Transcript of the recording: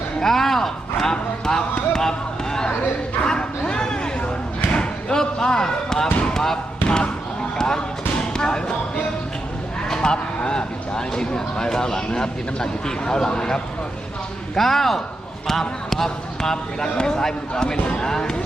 เก้าปับปับปับ เอ๊บมาปับปับปับปิดขา ขาปิด ปับปิดขายืนปลายเท้าหลังนะครับกินน้ำหนักอยู่ที่เท้าหลังนะครับ เก้าปับปับปับเวลาต่อยซ้ายมือขวาไม่หล่นนะ